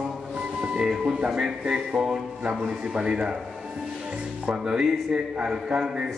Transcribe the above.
Juntamente con la municipalidad. Cuando dice alcalde.